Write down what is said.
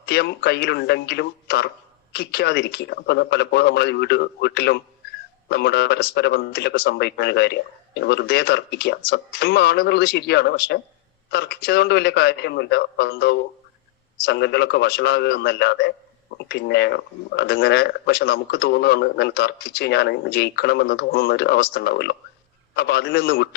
സത്യം കയ്യിലുണ്ടെങ്കിലും തർക്കിക്കാതിരിക്കുക. അപ്പൊ പലപ്പോഴും നമ്മളെ വീട്ടിലും നമ്മുടെ പരസ്പര ബന്ധത്തിലൊക്കെ സംഭവിക്കുന്ന ഒരു കാര്യമാണ് വെറുതെ തർക്കിക്കുക. സത്യമാണെന്നുള്ളത് ശരിയാണ്, പക്ഷെ തർക്കിച്ചതുകൊണ്ട് വലിയ കാര്യമൊന്നുമില്ല. ബന്ധവും സംഗതികളൊക്കെ വഷളാകുക എന്നല്ലാതെ പിന്നെ അതിങ്ങനെ, പക്ഷെ നമുക്ക് തോന്നുകയാണ് ഇങ്ങനെ തർക്കിച്ച് ഞാൻ ജയിക്കണമെന്ന് തോന്നുന്ന ഒരു അവസ്ഥ ഉണ്ടാവുമല്ലോ. അപ്പൊ അതിൽ നിന്ന് വിട്ടു.